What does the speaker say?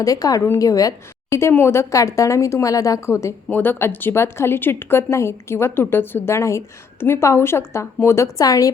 काढून घेऊयात. इथे मोदक काढताना मी तुम्हाला दाखवते, मोदक अजिबात खाली चिटकत नाहीत किंवा तुटतसुद्धा नाहीत. तुम्ही पाहू शकता मोदक चाळणी.